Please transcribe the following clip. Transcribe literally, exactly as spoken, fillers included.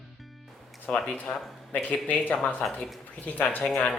สวัสดีครับ ในคลิปนี้จะมาสาธิตวิธีการใช้งาน